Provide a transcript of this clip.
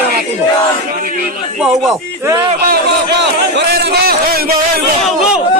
উবাও, উবাও।